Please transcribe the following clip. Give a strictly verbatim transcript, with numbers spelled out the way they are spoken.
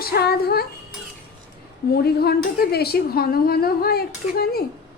স্বাদ হয়। মুড়ি ঘন্ট তো বেশি ঘন ঘন হয় একটুখানি।